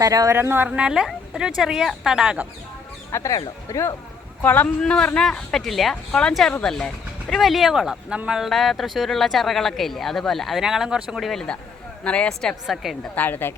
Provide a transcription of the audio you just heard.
സരോവരം എന്ന് പറഞ്ഞാൽ ഒരു ചെറിയ തടാകം, അത്രേ ഉള്ളൂ. ഒരു കുളം എന്ന് പറഞ്ഞാൽ പറ്റില്ല, കുളം ചെറുതല്ലേ, ഒരു വലിയ കുളം. നമ്മളുടെ തൃശ്ശൂരുള്ള ചിറകളൊക്കെ ഇല്ലേ, അതുപോലെ അതിനേക്കാളും കുറച്ചും കൂടി വലുതാണ്. നിറയെ സ്റ്റെപ്സൊക്കെ ഉണ്ട് താഴത്തേക്ക്.